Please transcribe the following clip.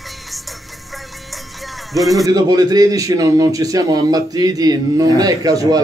2 minuti dopo le 13, non ci siamo ammattiti, non è casuale.